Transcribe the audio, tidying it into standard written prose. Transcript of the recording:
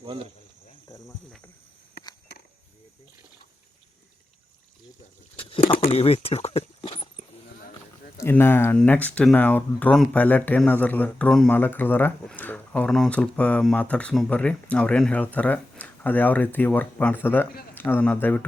ನೀವೇ ತಿಳ್ಕೊಳ್ಳಿ. ಇನ್ನು ನೆಕ್ಸ್ಟ್ ಇನ್ನು ಅವ್ರ ಡ್ರೋನ್ ಪೈಲಟ್ ಏನಾದ್ರ ಡ್ರೋನ್ ಮಾಲಕರದಾರ, ಅವ್ರನ್ನ ಒಂದು ಸ್ವಲ್ಪ ಮಾತಾಡ್ಸೋಣ ಬರ್ರಿ. ಅವ್ರು ಏನು ಹೇಳ್ತಾರೆ, ಅದು ಯಾವ ರೀತಿ ವರ್ಕ್ ಮಾಡ್ತದೆ, ಅದನ್ನು ದಯವಿಟ್ಟು.